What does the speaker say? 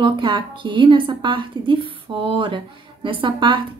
Colocar aqui nessa parte de fora, nessa parte.